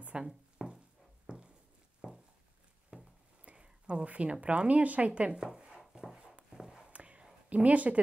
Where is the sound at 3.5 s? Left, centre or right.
Right.